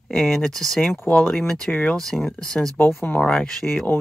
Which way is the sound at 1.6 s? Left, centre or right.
Left.